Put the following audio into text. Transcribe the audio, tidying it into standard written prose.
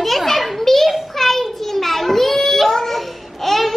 This is me playing to my niece and.